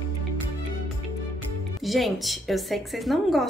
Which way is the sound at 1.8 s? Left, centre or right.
Centre.